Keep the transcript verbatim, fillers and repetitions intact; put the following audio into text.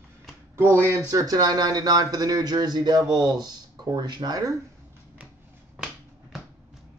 Goalie insert to nine ninety-nine for the New Jersey Devils, Cory Schneider.